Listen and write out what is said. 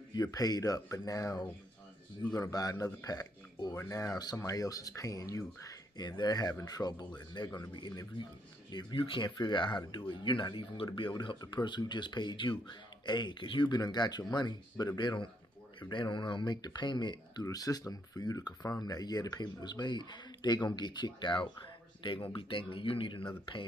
You're paid up, but now you're going to buy another pack, or now somebody else is paying you and they're having trouble, and they're going to be, and if you can't figure out how to do it, you're not even going to be able to help the person who just paid you. Hey, because you've been and got your money, but if they don't make the payment through the system for you to confirm that, yeah, the payment was made, they're going to get kicked out. They're going to be thinking you need another payment.